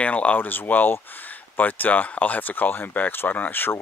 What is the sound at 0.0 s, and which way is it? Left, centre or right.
Speech, left.